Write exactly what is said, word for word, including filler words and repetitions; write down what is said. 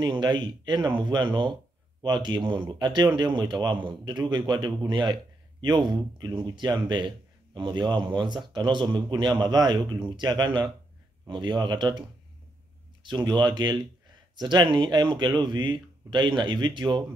Nĩ Ngai e na mũvw'ano wa kĩ-mũndũ, ateo nde mwĩĩ ta wa mũndũ. Ndeto iu ũkaikwata ĩvukunĩ ya Yovu kĩlungu kya mbee na mũthĩa wa mũonza, kana ũsome ĩvukunĩ ya Mathayo kĩlungu kya kana na mũthĩa wa katatũ. Ũsũngĩo wa kelĩ, Satani aĩ mũkelũvi ũtaĩ na ĩvĩtyo.